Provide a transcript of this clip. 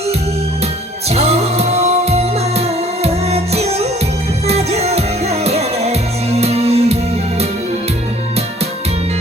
저 마주 가져가야지.